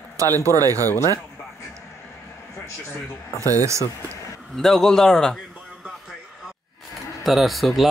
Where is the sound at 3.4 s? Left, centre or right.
Right.